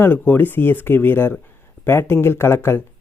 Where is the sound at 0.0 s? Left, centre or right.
Left.